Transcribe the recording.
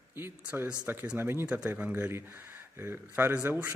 I co jest takie znamienite w tej Ewangelii, faryzeusze